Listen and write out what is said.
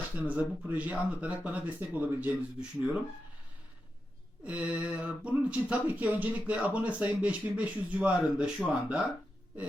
Arkadaşlarınıza bu projeyi anlatarak bana destek olabileceğinizi düşünüyorum. Bunun için tabii ki öncelikle abone sayım 5500 civarında şu anda.